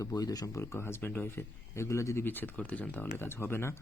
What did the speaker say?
বৈধ সম্পর্ক হাজব্যান্ড ওয়াইফের, এগুলো যদি বিচ্ছেদ করতে চান তাহলে কাজ হবে না।